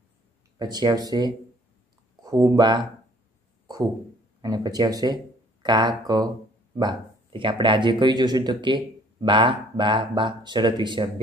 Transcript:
પછી આવશે ખુ બા ખુ અને પછી આવશે કા ક બા. એટલે કે આપણે આજે કયું જોશું? તો કે બા બા બા શરત વિશે.